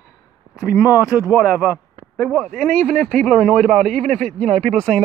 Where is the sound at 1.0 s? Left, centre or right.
Left.